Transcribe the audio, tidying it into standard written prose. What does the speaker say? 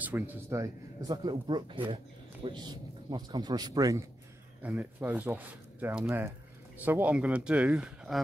Winter's day. There's like a little brook here, which must come from a spring, and it flows off down there. So what I'm going to do,